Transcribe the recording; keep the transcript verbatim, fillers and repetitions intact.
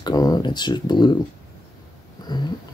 Gone. It's just blue.